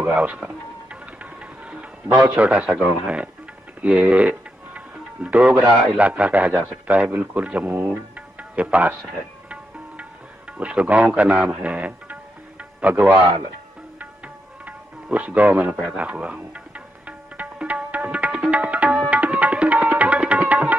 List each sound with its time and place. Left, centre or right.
0.0 s speech: right
1.2 s music: right
3.8 s speech: right
7.8 s music: right
10.6 s speech: right
13.9 s music: right
16.0 s speech: right
17.4 s music: right